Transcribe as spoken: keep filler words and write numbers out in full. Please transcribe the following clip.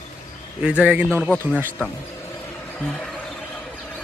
এই জায়গায় কিন্তু আমরা প্রথমে আসতাম। হুম।